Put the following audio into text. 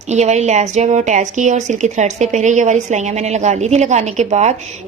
ये वाली लैस जो है वो अटैच की है और सिल्की थ्रेड से पहले ये वाली सिलाइयाँ मैंने लगा ली थी। लगाने के बाद।